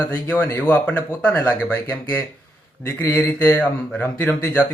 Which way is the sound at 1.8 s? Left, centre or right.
Left.